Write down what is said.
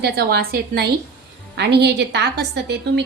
त्याचा वास येत नाही. आणि हे जे ताक असतं ते तुम्ही